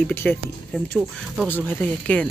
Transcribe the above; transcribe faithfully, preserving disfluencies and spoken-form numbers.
ب ثلاثين، فهمتوا؟ اغزوا هذايا كان.